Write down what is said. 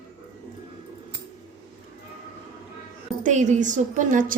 ಮತ್ತು ಇದು ಈ ಸೊಪ್ಪನ್ನು.